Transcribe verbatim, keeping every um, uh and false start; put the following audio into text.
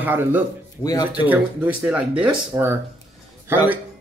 How to look. We have to. Can we, do we stay like this or how do we?